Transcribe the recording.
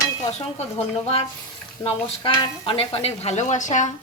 অসংখ্য ধন্যবাদ, নমস্কার, অনেক অনেক ভালোবাসা।